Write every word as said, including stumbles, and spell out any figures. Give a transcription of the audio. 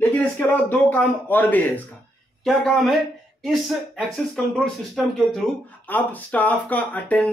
लेकिन इसके अलावा दो काम और भी है इसका। क्या काम है? इस access control system के थ्रू आप स्टाफ का अटेंडेंस।